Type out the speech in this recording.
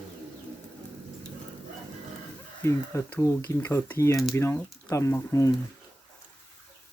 ปิ้งปลาทูกินข้าวเที่ยงพี่น้อง ตำบักหุ่ง